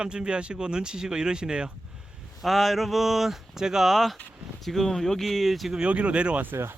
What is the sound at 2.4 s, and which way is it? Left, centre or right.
Speech, centre.